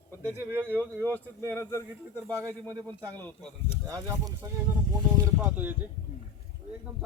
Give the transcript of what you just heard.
पण त्याची व्यवस्थित मेहनत जर घेतली तर बागायतीमध्ये पण चांगलं उत्पादन देते. आज आपण सगळेजण बोंड वगैरे पाहतो याचे, एकदम.